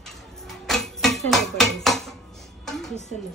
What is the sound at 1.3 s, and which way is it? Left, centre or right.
Speech, centre.